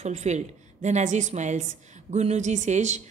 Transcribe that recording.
Fulfilled. Dhanaji smiles. Gunuji says,